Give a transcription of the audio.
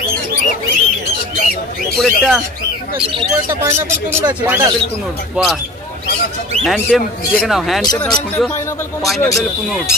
উপরেরটা? উপরেরটা পাইনাপেল কুনুর আছে। পাইনাপেল কুনুর, বাহ। হ্যান্ডটেম দেখে নাও, হ্যান্ডটেম খুঁজো, পাইনাপেল কুনুর।